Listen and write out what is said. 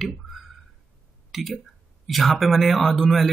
ठीक है, यहाँ पे मैंने दोनों।